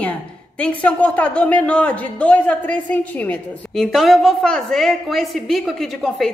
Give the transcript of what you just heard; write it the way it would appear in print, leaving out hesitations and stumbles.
Tem que ser um cortador menor, de 2 a 3 centímetros. Então eu vou fazer com esse bico aqui de confeitaria.